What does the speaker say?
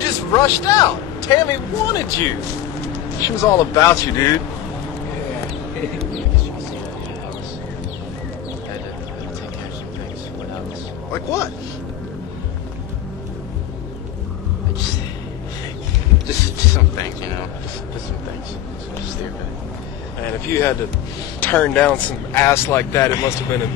Just rushed out. Tammy wanted you. She was all about you, dude. Yeah. I guess you could say that, yeah, I had to take care of some things with Alice. Like what? I just some things, you know. Just some things. Just stupid. Man, if you had to turn down some ass like that, it must have been a